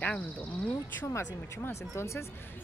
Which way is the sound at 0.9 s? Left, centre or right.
Left.